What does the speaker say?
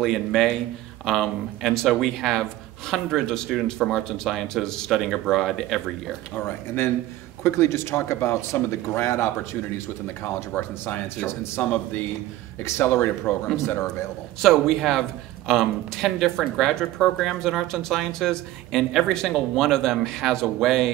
In May, and so we have hundreds of students from Arts and Sciences studying abroad every year. All right, and then quickly just talk about some of the grad opportunities within the College of Arts and Sciences and some of the accelerated programs that are available. So we have 10 different graduate programs in Arts and Sciences, and every single one of them has a way